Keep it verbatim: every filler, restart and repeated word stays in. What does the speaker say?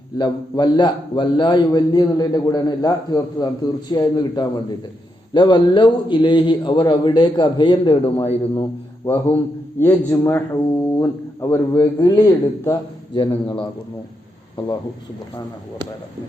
ല വല്ല വല്ല യുവല്ലി എന്നുള്ളതിന്റെ കൂടെയാണ് ല ചേർത്തതാണ്, തീർച്ചയായും കിട്ടാൻ വേണ്ടിയിട്ട്. ല വല്ലൗ ഇലൈഹി, അവർ അവിടേക്ക് അഭയം തേടുമായിരുന്നു. വഹും യജ്മഹൂൻ, അവർ വെകിളിയെടുത്ത ജനങ്ങളാകുന്നു. അള്ളാഹു സുബ്ഹാനഹു വതആല.